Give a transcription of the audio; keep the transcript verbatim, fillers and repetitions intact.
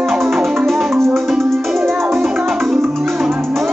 Yajo ila witabusiwa.